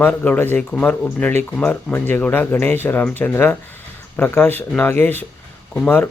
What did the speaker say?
Gowda Jayakumar, Ubnalli Kumar, Manjegowda, Ganesh, Ramachandra, Prakash, Nagesh Kumar.